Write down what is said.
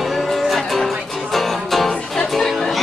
(no speech)